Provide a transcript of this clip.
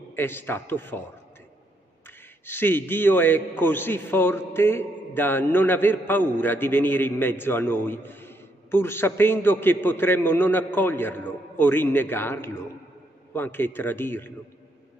È stato forte. Sì, Dio è così forte da non aver paura di venire in mezzo a noi, pur sapendo che potremmo non accoglierlo o rinnegarlo o anche tradirlo.